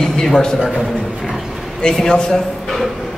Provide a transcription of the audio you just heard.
He works at our company. Anything else, Seth?